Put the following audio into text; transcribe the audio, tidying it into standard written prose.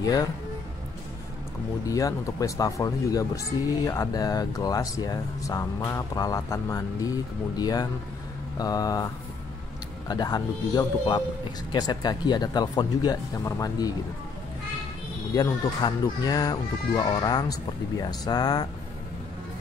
Kemudian untuk wastafelnya juga bersih, ada gelas ya, sama peralatan mandi. Kemudian ada handuk juga untuk lap keset kaki, ada telepon juga di kamar mandi gitu. Kemudian untuk handuknya untuk dua orang seperti biasa.